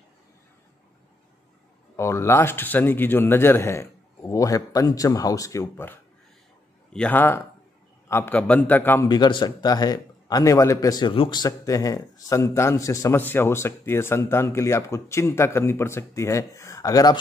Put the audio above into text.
और लास्ट शनि की जो नज़र है वो है पंचम हाउस के ऊपर। यहाँ आपका बनता काम बिगड़ सकता है, आने वाले पैसे रुक सकते हैं, संतान से समस्या हो सकती है, संतान के लिए आपको चिंता करनी पड़ सकती है। अगर आप